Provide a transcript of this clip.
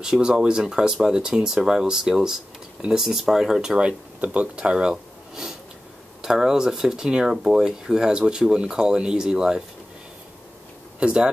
She was always impressed by the teen's survival skills, and this inspired her to write the book Tyrell. Tyrell is a 15-year-old boy who has what you wouldn't call an easy life. His dad